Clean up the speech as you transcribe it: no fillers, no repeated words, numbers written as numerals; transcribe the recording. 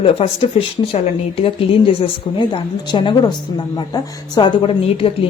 First ఫిష్ని చాలా నీట్గా clean చేసేసుకుని దాంట్లో చెన కూడా వస్తుంది అనమాట. సో అది కూడా నీట్గా క్లీన్.